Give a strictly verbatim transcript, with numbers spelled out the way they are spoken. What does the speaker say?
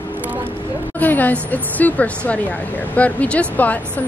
Okay guys, it's super sweaty out here, but we just bought some